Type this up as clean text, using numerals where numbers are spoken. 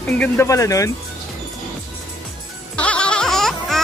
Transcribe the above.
Ang ganda pala nun.